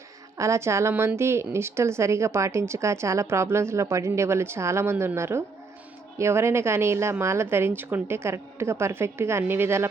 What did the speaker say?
అలా చాలామంది నిష్టలు సరిగా పాటించక చాలా ప్రాబ్లమ్స్లో పడిండే వాళ్ళు చాలామంది ఉన్నారు. ఎవరైనా కానీ ఇలా మాల ధరించుకుంటే కరెక్ట్గా పర్ఫెక్ట్గా అన్ని విధాల.